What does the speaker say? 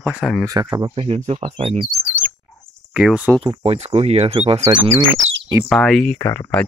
Passarinho, você acaba perdendo seu passarinho. Porque o solto pode escorriar seu passarinho e para ir, cara, para.